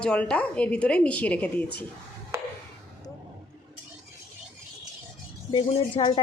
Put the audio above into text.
জলটা এর ভিতরে মিশিয়ে রেখে দিয়েছি। বেগুনের ঝালটা।